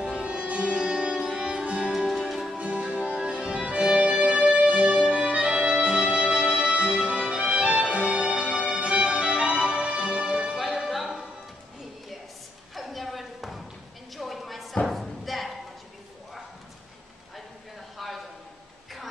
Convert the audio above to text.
You're finally done? Yes, I've never enjoyed myself that much before. I've been kind of hard on you.